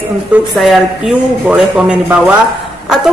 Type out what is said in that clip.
Untuk saya review, boleh komen di bawah atau